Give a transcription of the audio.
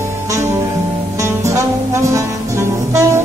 (no speech)